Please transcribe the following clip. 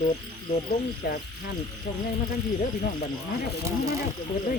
โดดลงจากหันช่องใหญ่มาทางพี่เด้อพี่น้องบัดนี้มาแล้วของมาแล้วเปิดเลย